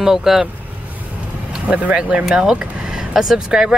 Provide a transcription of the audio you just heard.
Mocha with regular milk. A subscriber